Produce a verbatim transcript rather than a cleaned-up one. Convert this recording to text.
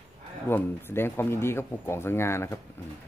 ร่วมแสดงความยินดีกับผู้กองสง่านะครับ